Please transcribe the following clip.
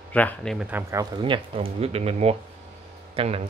Ra anh em mình tham khảo thử nha, rồi mình quyết định mình mua. Cân nặng.